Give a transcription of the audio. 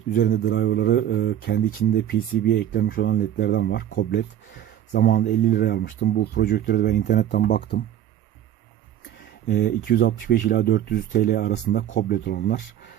Üzerinde driverları kendi içinde PCB'ye eklenmiş olan ledlerden var. Koblet. Zamanında 50 liraya almıştım. Bu projektörü de ben internetten baktım. 265 ila 400 TL arasında koblet olanlar.